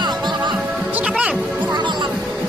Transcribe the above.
Ki kakuram.